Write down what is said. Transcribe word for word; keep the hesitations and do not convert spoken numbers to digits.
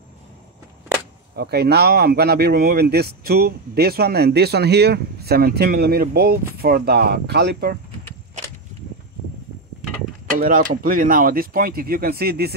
Okay, now I'm gonna be removing these two, this one and this one here, seventeen millimeter bolt for the caliper. Pull it out completely. Now at this point, if you can see, this